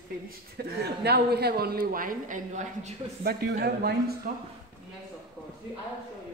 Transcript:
Finished. Now we have only wine and wine juice. But you have wine stock? Yes, of course. I'll show you.